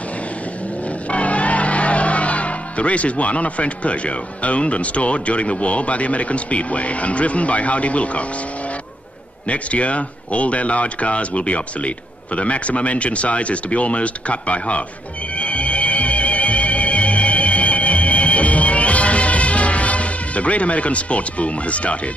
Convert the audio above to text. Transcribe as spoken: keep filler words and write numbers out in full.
The race is won on a French Peugeot, owned and stored during the war by the American Speedway and driven by Howdy Wilcox. Next year, all their large cars will be obsolete, for the maximum engine size is to be almost cut by half. The great American sports boom has started.